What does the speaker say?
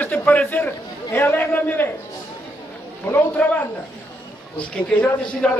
Este parecer e alégrame ben. Pola outra banda, os que queirades ir á.